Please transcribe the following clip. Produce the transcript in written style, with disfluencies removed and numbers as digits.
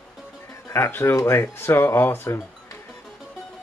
Absolutely so awesome.